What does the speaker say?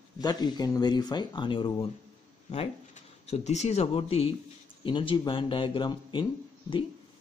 That you can verify on your own, right? So this is about the energy band diagram in the